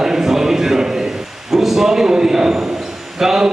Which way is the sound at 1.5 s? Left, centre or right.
Centre.